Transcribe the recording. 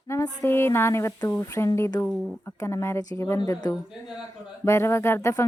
ನಮಸ್ತೆ, ನಾನಿವತ್ತು ಫ್ರೆಂಡಿದು ಅಕ್ಕನ ಮ್ಯಾರೇಜಿಗೆ ಬಂದದ್ದು. ಬರುವಾಗ ಅರ್ಧ.